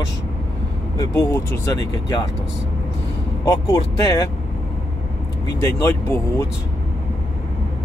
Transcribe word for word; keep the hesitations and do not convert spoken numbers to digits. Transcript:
Bohócos zenéket gyártasz. Akkor te, mint egy nagy bohóc,